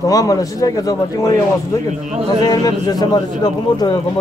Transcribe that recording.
མདོ་སྔགས་མ་ལུས་ཤེས་བྱ་རྒྱ་མཚོ་པ། དཀྱིལ་འཁོར་དབྱེ་བ་ཟུང་འཇུག་གི། སྣང་སེམས་དབྱེར་མེད་རྡོ་རྗེ་སེམས་དཔའ་རུ། སྲིད་དང་ཕུང་པོ་འགྲོ་བའི་མགོན་པོ།